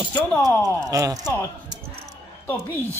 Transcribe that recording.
想到到比。